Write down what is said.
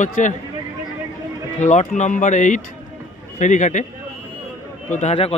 হচ্ছে lot number 8 ফেরিঘাটে। তো দেখা যাক।